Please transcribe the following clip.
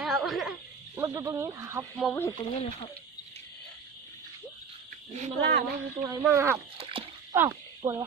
ครับ มาดูตรงนี้ครับ มองไม่เห็นตรงนี้เลยครับ มีมาล่าไม่มีตัวอะไรบ้างครับ อ้าวตัวอะไรวะ